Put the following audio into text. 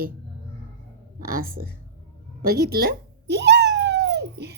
असं बघितलं.